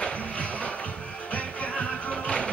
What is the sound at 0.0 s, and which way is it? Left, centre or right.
Music, left.